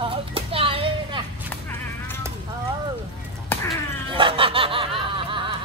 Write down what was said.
Nè.